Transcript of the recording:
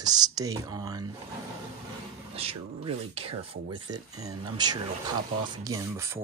To stay on, unless you're really careful with it, and I'm sure it'll pop off again before.